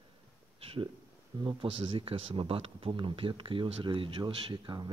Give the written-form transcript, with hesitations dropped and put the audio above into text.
Și nu pot să zic că să mă bat cu pumnul în piept că eu sunt religios și că am